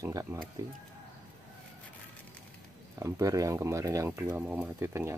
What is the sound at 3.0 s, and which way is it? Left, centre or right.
Speech, centre.